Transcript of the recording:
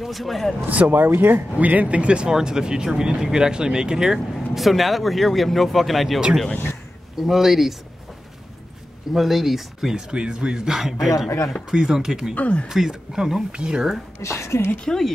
Almost hit my head. So why are we here? We didn't think this far into the future. We didn't think we'd actually make it here. So now that we're here, we have no fucking idea what we're doing. My ladies. My ladies. Please, please, please, I beg you. I got it. Please don't kick me. Please, no, don't beat her. She's going to kill you.